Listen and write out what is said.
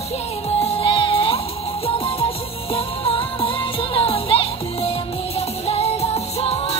힘을 내. 여자가 쉽게 마음을 주면 안 돼. 그래야 네가 날 더 좋아.